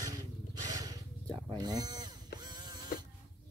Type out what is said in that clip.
Chặt rồi nhé.